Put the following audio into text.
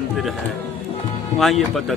मंदिर है, वहाँ ये पद्धति।